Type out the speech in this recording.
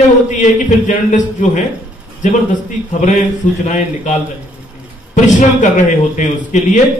होती है कि फिर जर्नलिस्ट जो है जबरदस्ती खबरें सूचनाएं निकाल रहे होते हैं, परिश्रम कर रहे होते हैं उसके लिए।